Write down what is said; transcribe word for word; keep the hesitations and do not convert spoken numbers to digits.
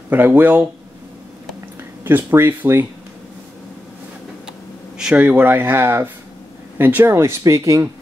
But I will just briefly show you what I have. And generally speaking,